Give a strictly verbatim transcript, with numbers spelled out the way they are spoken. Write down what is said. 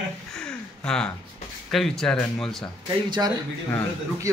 हाँ, कई विचार है अनमोल सा? कई विचार है? हाँ। रुकिए।